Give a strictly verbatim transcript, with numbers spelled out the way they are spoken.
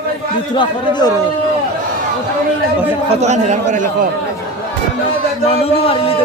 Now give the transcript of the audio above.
ভিতরা করে দিও। কতখান হেরান করে লেখো। মানুহ মারিলি।